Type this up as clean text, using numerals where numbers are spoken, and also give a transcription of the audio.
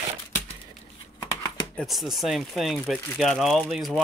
It's the same thing, but you got all these